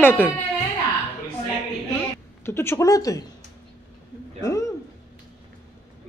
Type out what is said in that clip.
Chocolate. ¿Esto es chocolate?